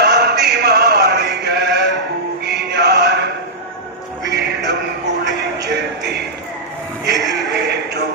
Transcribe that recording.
മാളിക കൂകി ഞാൻ വീണ്ടും കുളിച്ചെത്തി എതിരേറ്റു.